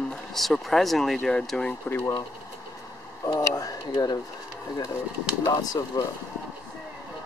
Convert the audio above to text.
Surprisingly, they are doing pretty well. I got lots of.